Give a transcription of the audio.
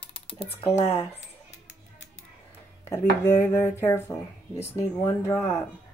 That's glass. Gotta be very, very careful. You just need one drop.